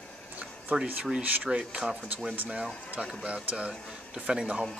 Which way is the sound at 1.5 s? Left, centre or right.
Centre.